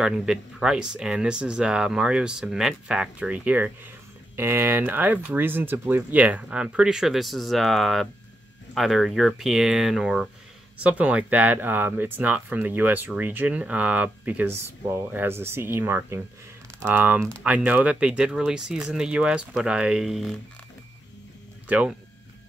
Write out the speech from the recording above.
Starting bid price. And this is Mario's Cement Factory here. And I have reason to believe, yeah, I'm pretty sure this is either European or something like that. It's not from the US region because, well, it has the CE marking. I know that they did release these in the US, but I don't